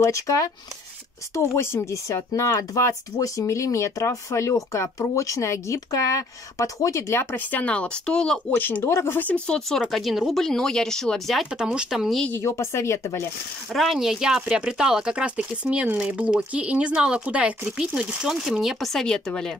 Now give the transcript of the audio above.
Вилочка 180 на 28 миллиметров, легкая, прочная, гибкая, подходит для профессионалов. Стоила очень дорого, 841 рубль, но я решила взять, потому что мне ее посоветовали. Ранее я приобретала как раз-таки сменные блоки и не знала, куда их крепить, но девчонки мне посоветовали.